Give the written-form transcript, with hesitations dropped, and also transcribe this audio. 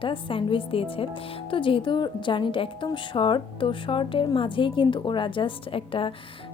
Sandwich দিয়েছে। তো যেহেতু জার্নিটা একদম শর্ট, তো শর্টের মাঝেই কিন্তু ওরা জাস্ট একটা